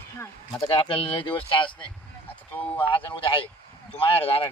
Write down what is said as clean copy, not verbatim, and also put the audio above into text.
हा. मग आता काय आपल्याला लय दिवस चान्स नाही. आता तू आज आणि उद्या आहे, तू माहेर जाणार.